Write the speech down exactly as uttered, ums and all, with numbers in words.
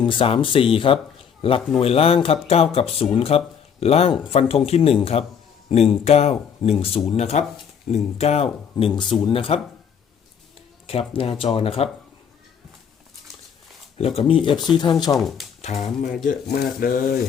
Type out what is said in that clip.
สาม สี่ ครับ หลักหน่วยล่างครับ เก้า กับ ศูนย์ ครับ ล่างฟันธงที่ หนึ่ง ครับ หนึ่งเก้าหนึ่งศูนย์ นะครับ หนึ่งเก้าหนึ่งศูนย์ นะครับ แคปหน้าจอนะครับ แล้วก็มี FC ทางช่องถามมาเยอะมากเลย